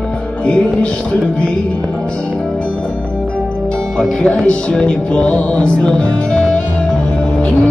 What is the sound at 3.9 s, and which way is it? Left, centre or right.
Music, centre.